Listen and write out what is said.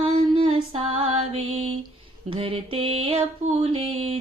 नसावे, घर ते अपुले.